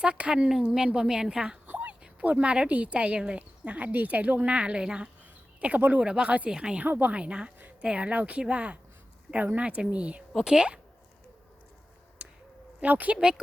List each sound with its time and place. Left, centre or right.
0.0 s a woman's voice: right
1.6 s a sound: right
2.4 s speech: right
6.8 s speech: right
7.1 s speech: right
10.4 s a woman's voice: centre
12.8 s speech: right
13.1 s a woman's voice: centre